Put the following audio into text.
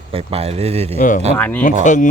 ปลายๆเลยเด้ เออ มันครึ่ง